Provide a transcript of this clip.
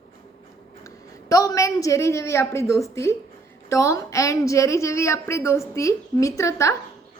Tom and Jerry જેવી આપણી દોસ્તી, ટોમ એન્ડ જેરી જેવી આપણી દોસ્તી, મિત્રતા.